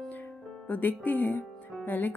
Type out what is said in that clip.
तो देखते हैं पहले।